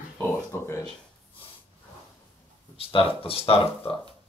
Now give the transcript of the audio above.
Force tokens. Starttaa, starttaa.